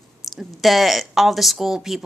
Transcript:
All the school people.